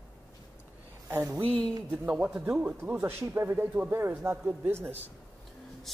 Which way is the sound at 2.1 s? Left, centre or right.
Centre.